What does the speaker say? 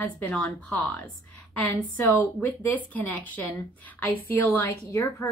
Has been on pause. And so with this connection, I feel like your